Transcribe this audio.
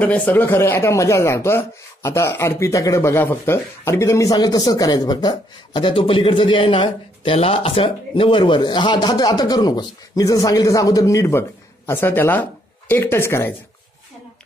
नाही, सगळं खरं आहे. आता मजा जातो. आता अर्पिताकडे बघा फक्त. अर्पिता, मी सांगेल तसंच करायचं फक्त. आता तो पलीकडचं जे आहे ना, त्याला असं न वर वर हा हात आता करू नकोस. मी जसं सांगेल तसं अगोदर नीट बघ. असं त्याला एक टच करायचं.